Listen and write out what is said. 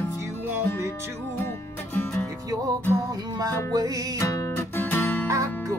If you want me to, if you're going my way, I go.